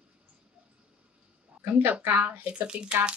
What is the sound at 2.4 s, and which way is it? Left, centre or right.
Speech, right.